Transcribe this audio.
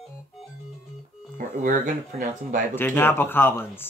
We're going to pronounce them by They're not Bokoblins.